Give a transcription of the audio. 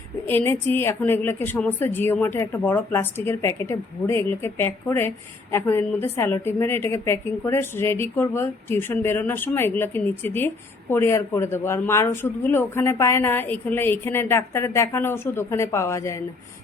এনেছি। এখন এগুলোকে সমস্ত জিওমার্টের একটা বড় প্লাস্টিকের প্যাকেটে ভরে এগুলোকে প্যাক করে এখন এর মধ্যে স্যালোটেপ মেরে এটাকে প্যাকিং করে রেডি করব। টিউশন বেরোনোর সময় এগুলোকে নিচে দিয়ে কোরিয়ার করে দেবো। আর মার ওষুধগুলো ওখানে পায় না, এখানে ডাক্তারের দেখানো ওষুধ ওখানে পাওয়া যায় না।